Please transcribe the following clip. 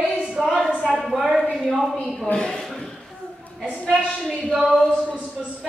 Ways God is at work in your people, especially those whose perspective.